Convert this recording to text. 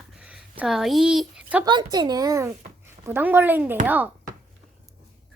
자, 이 첫 번째는 무당벌레인데요.